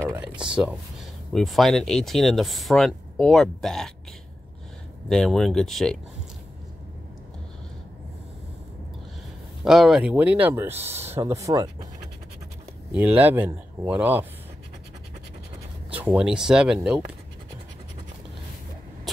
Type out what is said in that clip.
All right, so we find an 18 in the front or back, then we're in good shape. Alrighty, winning numbers on the front. 11, one off. 27, nope.